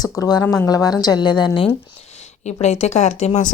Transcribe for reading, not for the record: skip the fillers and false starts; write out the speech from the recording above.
శుక్రవారం మంగళవారం చల్లేదాన్ని. ఇప్పుడైతే కార్తీక మాసం.